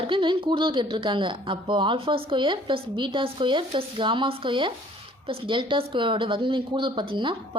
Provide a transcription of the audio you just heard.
வர்க்கங்களின் கூடுதல் கேட்டிருக்காங்க. அப்போது alpha square plus beta square plus gamma square plus delta ஸ்கொயரோட வர்க்கங்களின் கூடுதல் பார்த்தீங்கன்னா.